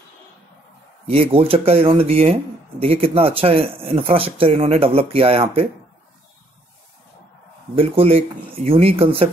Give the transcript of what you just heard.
ये गोल चक्कर इन्होंने दिए हैं। देखिए कितना अच्छा इंफ्रास्ट्रक्चर इन्होंने डेवलप किया है यहाँ पे, बिल्कुल एक यूनिक कंसेप्ट।